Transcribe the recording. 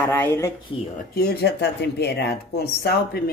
Ele aqui, ó. Aqui ele já tá temperado com sal, pimentão.